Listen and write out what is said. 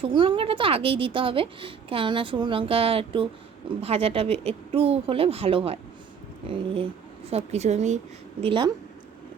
শুকনো লঙ্কাটা তো আগেই দিতে হবে, কেননা শুকনো লঙ্কা একটু ভাজাটা একটু হলে ভালো হয়। সব কিছু আমি দিলাম।